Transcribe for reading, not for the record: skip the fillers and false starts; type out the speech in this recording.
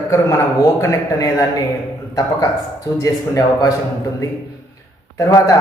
ఒక్కరు మన ఓ కనెక్ట్ అనేదాన్ని తప్పక చూజ్ చేసుకునే అవకాశం ఉంటుంది. తర్వాత.